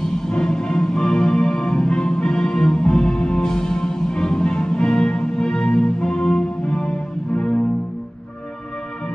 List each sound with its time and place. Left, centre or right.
0.3 s music: centre